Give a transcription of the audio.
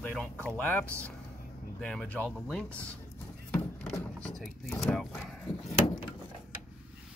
They don't collapse and damage all the links. Just take these out.